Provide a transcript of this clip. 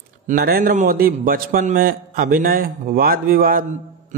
नरेंद्र मोदी बचपन में अभिनय, वाद विवाद,